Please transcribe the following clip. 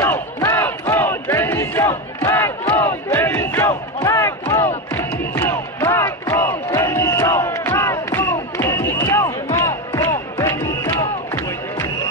Macron démission! Macron démission! Macron démission! Macron démission! Macron démission! Macron démission!